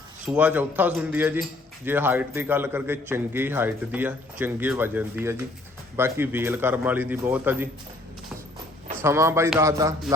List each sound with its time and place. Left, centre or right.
0.3 s a man's voice: centre
9.0 s a man's voice: centre